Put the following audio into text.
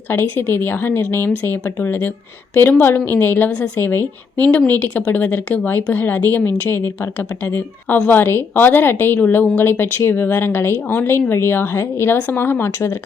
கடைசி தேதியாக நிர்ணயம் செய்யப்பட்டுள்ளது. பெரும்பாலும் இந்த இலவச சேவை மீண்டும் நீட்டிக்கப்படுவதற்கு வாய்ப்புகள் அதிகம் என்று எதிர்பார்க்கப்பட்டது. அவ்வாறே ஆதார் அட்டையில் உள்ள உங்களை பற்றிய விவரங்களை ஆன்லைன் வழியாக இலவசமாக மாற்றுவதற்கான.